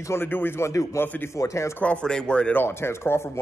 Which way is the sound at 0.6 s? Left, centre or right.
Left.